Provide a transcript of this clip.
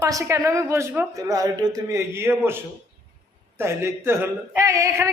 পাশে কেন আমি বসবো? তাহলে আর একটু তুমি এগিয়ে বসো, তাইলে তো হলো। এই এখানে।